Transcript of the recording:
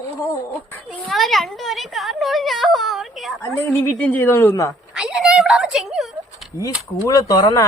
നിങ്ങളെ രണ്ടുപേരെ കാരണമാണ് ഞാൻ ഹോംവർക്ക് ചെയ്യാത്തത്. അല്ലെങ്കിൽ നീ വീട്ടിൽ ചെയ്തോണ്ട് നിന്നാ. അല്ല, ഞാൻ ഇവിടെ ഒന്ന് ചെങ്ങി വരും. ഈ സ്കൂള് തുറന്ന.